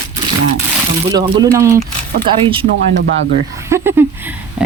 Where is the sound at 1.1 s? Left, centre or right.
Centre.